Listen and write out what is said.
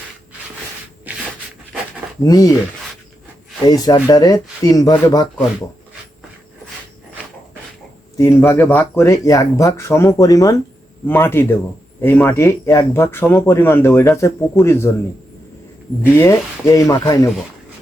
নিয়ে এই চারটারে তিন ভাগে ভাগ করব। তিন ভাগে ভাগ করে এক ভাগ সমপরিমাণ মাটি দেব। এই মাটি এক ভাগ সমপরিমাণ দেবো, এটা হচ্ছে পুকুরের জন্যে। দিয়ে এই মাখায় নেব।